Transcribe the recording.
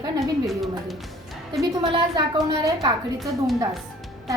एका नवीन व्हिडिओमध्ये. तर मी तुम्हाला आज दाखवणार आहे काकडीचं धोंडास.